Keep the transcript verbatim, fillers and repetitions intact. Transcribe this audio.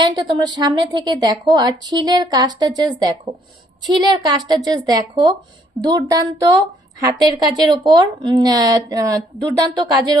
ডিজাইনটা তোমরা সামনে থেকে দেখো আর ছিলের কাজটা জাস্ট দেখো, ছিলের কাজটা জাস্ট দেখো, দুর্দান্ত হাতের কাজের ওপর, দুর্দান্ত কাজের।